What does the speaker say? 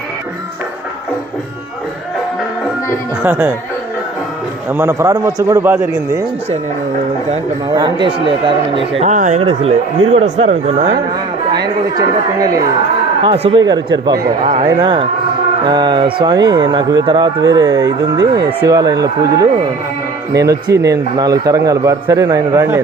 మన ప్రారంభోత్సవం కూడా బాగా జరిగింది. చూసాను నేను దాంట్లో మా వెంకటేశ్వర్లే ప్రారంభం చేశాడు. వెంకటేశ్వర్లే, మీరు కూడా వస్తారనుకున్నా. ఆయన కూడా వచ్చాడు పింగళి. సుబ్బయ్య గారు వచ్చారు పాపం. ఆయన స్వామి నాకు తర్వాత వేరే ఇది ఉంది శివాలయంలో పూజలు, నేను వచ్చి 4 తరంగాలు పాడు, సరే నాయన రాండి.